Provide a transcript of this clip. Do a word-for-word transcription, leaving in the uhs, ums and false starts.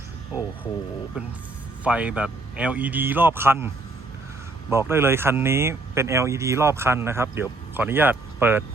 โอ้โห เป็นไฟแบบ LED รอบคัน บอกได้เลยคันนี้เป็น LED รอบคันนะครับ เดี๋ยวขออนุญาตเปิด